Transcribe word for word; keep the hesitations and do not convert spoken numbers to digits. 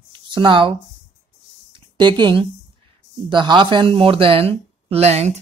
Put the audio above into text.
So now taking the half and more than length.